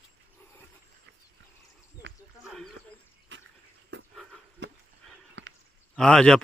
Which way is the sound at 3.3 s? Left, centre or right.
Right.